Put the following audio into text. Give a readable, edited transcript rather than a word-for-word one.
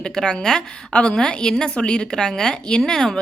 இருக்கிறாங்க. அவங்க என்ன சொல்லியிருக்கிறாங்க, என்ன?